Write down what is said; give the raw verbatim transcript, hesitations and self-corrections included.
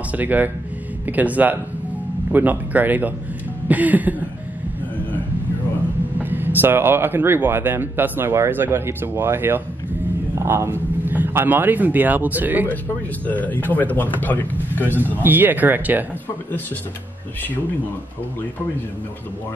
To go, because that would not be great either. No, no, no, you're right. So I, I can rewire them, that's no worries. I got heaps of wire here. Yeah. Um, I might even be able to... It's probably, it's probably just the... Are you talking about the one that plug it goes into the master? Yeah, correct, yeah. That's probably, that's just a, a shielding on it, probably. Probably just melted the wire.